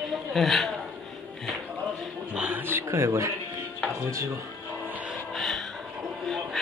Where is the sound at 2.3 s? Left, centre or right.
Centre.